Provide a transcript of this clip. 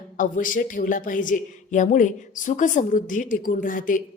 अवश्य ठेवला पाहिजे. यामुळे सुख समृद्धी टिकून राहते.